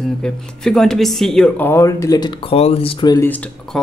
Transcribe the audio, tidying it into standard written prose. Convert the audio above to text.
Okay, if you're going to be see your all deleted call history list,